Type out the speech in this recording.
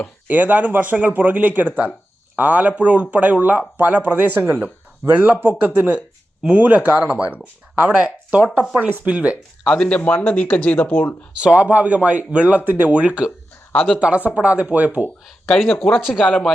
ഏതാനും വർഷങ്ങൾ പുറകിലേക്കെടുത്താൽ ആലപ്പുഴ ഉൾപ്പെടെയുള്ള പല പ്രദേശങ്ങളിലും വെള്ളപ്പൊക്കത്തിന് മൂല കാരണമായിരുന്നു. അവിടെ തോട്ടപ്പള്ളി സ്പിൽവേ അതിന്റെ മണ്ണ് നീക്കം ചെയ്തപ്പോൾ സ്വാഭാവികമായി വെള്ളത്തിന്റെ ഒഴുക്ക് അത് തടസ്സപ്പെടാതെ പോയപ്പോൾ കഴിഞ്ഞ കുറച്ചു കാലമായി.